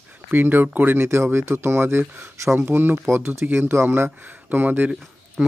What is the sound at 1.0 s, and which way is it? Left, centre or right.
Speech, right.